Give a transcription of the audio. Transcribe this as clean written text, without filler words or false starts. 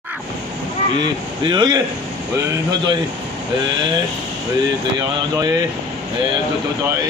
你有个，对，对，对，对，对，对，对。